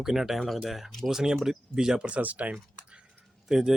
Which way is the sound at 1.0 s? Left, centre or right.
Centre.